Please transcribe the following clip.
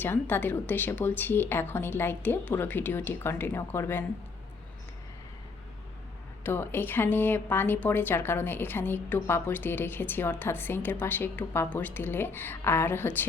চান তাদের উদ্দেশ্যে বলছি, এখনই লাইক দিয়ে পুরো ভিডিওটি কন্টিনিউ করবেন। তো এখানে পানি পড়ে, যার কারণে এখানে একটু পাপোশ দিয়ে রেখেছি, অর্থাৎ সিঙ্কের পাশে একটু পাপোশ দিলে আর হচ্ছে।